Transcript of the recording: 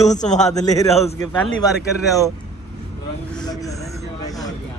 क्यों स्वाद ले रहा हो उसके, पहली बार कर रहे हो।